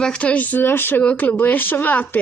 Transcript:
Chyba ktoś z naszego klubu jeszcze w mapie.